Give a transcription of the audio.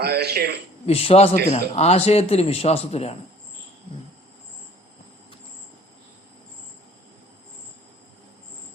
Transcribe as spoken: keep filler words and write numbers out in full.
ആശയം വിശ്വാസത്തിലാണ്, ആശയത്തിലും വിശ്വാസത്തിലാണ്.